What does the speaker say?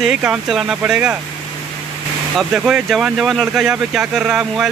ही काम चलाना पड़ेगा। अब देखो ये जवान जवान लड़का यहाँ पे क्या कर रहा है, मोबाइल।